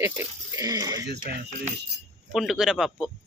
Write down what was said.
పుంటుకూర పప్పు.